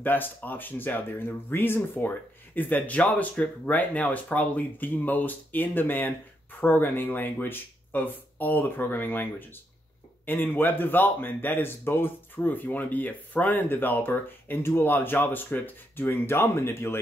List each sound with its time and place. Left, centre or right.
0.0 s speech: left